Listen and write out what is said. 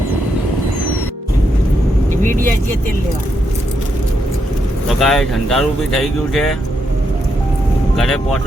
વીડિયા જે તેલ લેવા. તો ગાઈસ, અંધારું બી થઈ ગયું છે. ઘરે પહોંચ.